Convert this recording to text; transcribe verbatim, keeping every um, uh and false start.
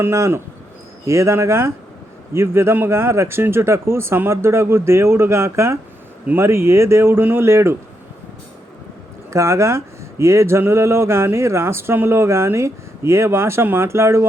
ఉన్నాను. ఏదనగా, ఇవ్విధముగా రక్షించుటకు సమర్థుడగు దేవుడుగాక మరి ఏ దేవుడును లేడు. కాగా ఏ జనులలో గాని రాష్ట్రములో గాని ఏ భాష మాట్లాడు.